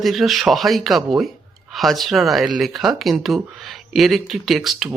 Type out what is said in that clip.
এটা সহায়িকা বই, হাজরা রায়ের লেখা, কিন্তু এর একটি টেক্সট।